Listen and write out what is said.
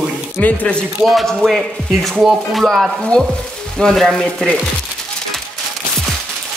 Mentre si cuoce il cioccolato, noi andremo a mettere.